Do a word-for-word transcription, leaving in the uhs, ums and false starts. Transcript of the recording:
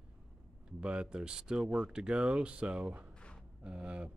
but there's still work to go. So uh,